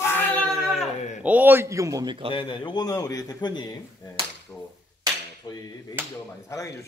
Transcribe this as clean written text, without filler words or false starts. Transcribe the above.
네. 오, 이건 뭡니까? 네네, 요거는 우리 대표님, 예, 또 저희 매니저 많이 사랑해 주시고.